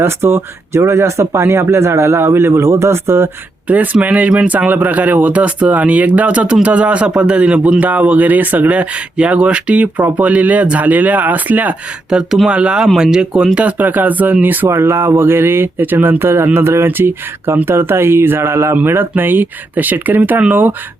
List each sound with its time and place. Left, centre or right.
0.0 s speech: right
3.9 s speech: centre